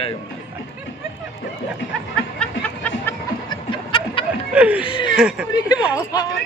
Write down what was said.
ওরে বাবা।